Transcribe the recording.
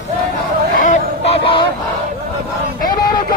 হাত পাখা। এবার।